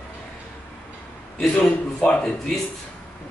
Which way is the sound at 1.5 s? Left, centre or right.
Centre.